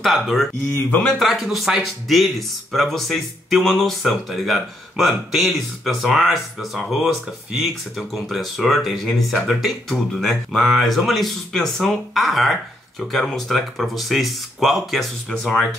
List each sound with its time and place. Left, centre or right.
0.0 s speech: centre
0.8 s a man's voice: centre
1.1 s speech: centre
8.1 s speech: centre